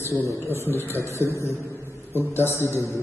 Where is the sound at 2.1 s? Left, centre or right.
Left.